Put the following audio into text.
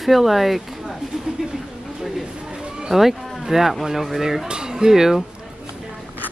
Feel like I like that one over there too.